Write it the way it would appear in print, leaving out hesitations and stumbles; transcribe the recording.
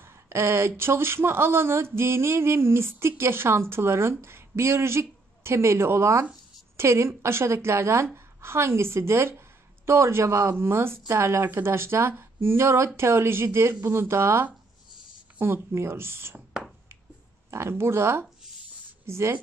Çalışma alanı dini ve mistik yaşantıların biyolojik temeli olan terim aşağıdakilerden hangisidir? Doğru cevabımız değerli arkadaşlar nöroteolojidir. Bunu da unutmuyoruz. Yani burada bize